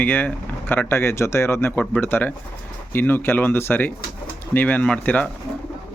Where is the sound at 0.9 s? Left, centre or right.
Left.